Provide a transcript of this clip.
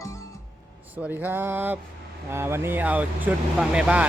สวัสดีครับ วันนี้เอาชุดฟังในบ้าน